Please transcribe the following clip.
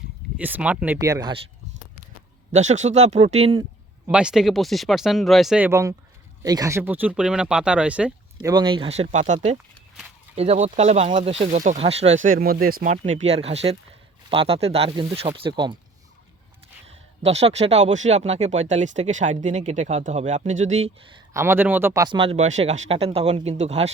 Smart Napier ঘাস। দর্শক শ্রোতা, প্রোটিন 22 থেকে 25% রয়েছে এবং এই ঘাসে প্রচুর পরিমাণে পাতা রয়েছে এবং এই ঘাসের পাতাতে এ যাবৎকালে বাংলাদেশে যত ঘাস রয়েছে এর মধ্যে স্মার্ট নেপিয়ার ঘাসের পাতাতে দাঁড় কিন্তু সবচেয়ে কম। দর্শক, সেটা অবশ্যই আপনাকে 45 থেকে 60 দিনে কেটে খাওয়াতে হবে। আপনি যদি আমাদের মতো 5 মাস বয়সে ঘাস কাটেন তখন কিন্তু ঘাস।